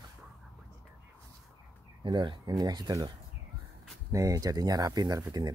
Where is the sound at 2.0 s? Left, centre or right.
Centre.